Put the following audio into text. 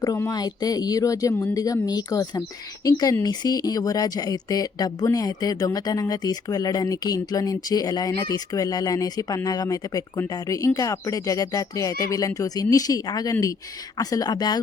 Promo అయితే ఈరోజే ముందుగా మీకోసం. ఇంకా నిసి యువరాజ్ అయితే డబ్బుని అయితే దొంగతనంగా తీసుకువెళ్ళడానికి ఇంట్లో నుంచి ఎలా అయినా తీసుకువెళ్ళాలనేసి పన్నాగం అయితే పెట్టుకుంటారు. ఇంకా అప్పుడే జగద్ధాత్రి అయితే వీళ్ళని చూసి, నిషి ఆగండి, అసలు ఆ బ్యాగ్.